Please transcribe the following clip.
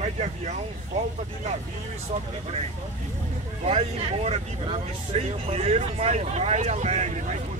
Vai de avião, volta de navio e sobe de trem. Vai embora de bug sem dinheiro, mas vai alegre, vai.